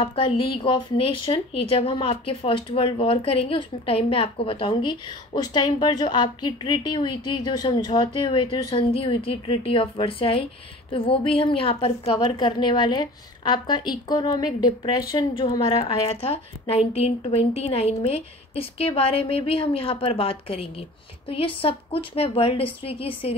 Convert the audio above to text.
आपका league of nation, ये जब हम आपके first world war करेंगे उस टाइम में आपको बताऊंगी। उस टाइम पर जो आपकी ट्रीटी हुई थी, जो समझौते हुए थे, जो संधि हुई थी ट्रीटी ऑफ वर्साई, तो वो भी हम यहाँ पर कवर करने वाले हैं। आपका इकोनॉमिक डिप्रेशन जो हमारा आया था 1929 में, इसके बारे में भी हम यहाँ पर बात करेंगे। तो ये सब कुछ मैं वर्ल्ड हिस्ट्री की सीरीज।